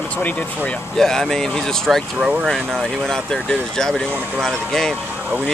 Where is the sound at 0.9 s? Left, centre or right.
Centre.